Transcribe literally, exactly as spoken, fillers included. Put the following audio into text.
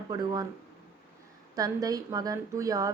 எனப்படுவான். தந்தை, மகன், தூய.